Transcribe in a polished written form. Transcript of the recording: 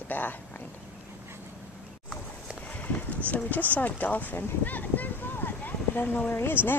The back, right? So we just saw a dolphin. I don't know where he is now.